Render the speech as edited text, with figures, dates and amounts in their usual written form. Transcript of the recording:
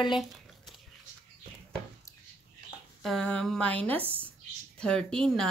लें -39।